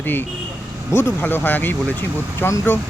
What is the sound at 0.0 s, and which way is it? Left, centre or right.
Speech, left.